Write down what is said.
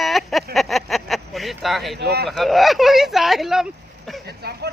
วันนี้สาเหตุลมเหรอครับ โอ้ยสายลม เห็นสองคน